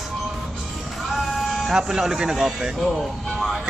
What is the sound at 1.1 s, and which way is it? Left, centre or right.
Music, centre.